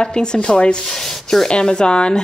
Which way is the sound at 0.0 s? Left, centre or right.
Centre.